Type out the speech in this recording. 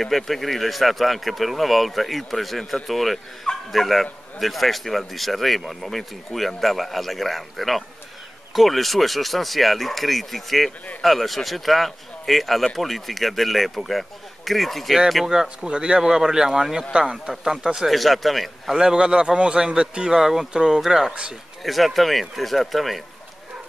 Beppe Grillo è stato anche per una volta il presentatore del Festival di Sanremo, al momento in cui andava alla grande, no? Con le sue sostanziali critiche alla società e alla politica dell'epoca. Critiche Scusa, di che epoca parliamo? Anni 80, 86? Esattamente. All'epoca della famosa invettiva contro Craxi. Esattamente, esattamente.